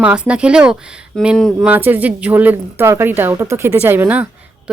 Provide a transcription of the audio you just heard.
মাছ না খেলেও মেন মাছের যে ঝোলের তরকারিটা ওটা তো খেতে চাইবে না। তো।